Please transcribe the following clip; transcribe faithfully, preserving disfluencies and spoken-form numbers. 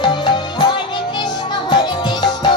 Hare Krishna Hare Krishna.